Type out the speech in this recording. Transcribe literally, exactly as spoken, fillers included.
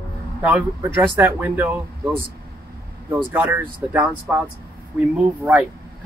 Now we've addressed that window, those, those gutters, the downspouts. We move right.